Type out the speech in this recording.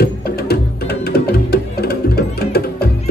(no speech)